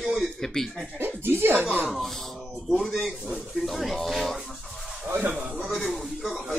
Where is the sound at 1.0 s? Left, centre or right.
Right.